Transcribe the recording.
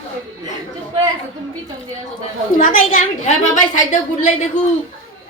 চুপ করে আছো তুমি, পিছন দিয়ে আসো। বাবা, এটা আমি হ্যাঁ বাবাই, সাইড দিয়ে গুডলাই দেখু।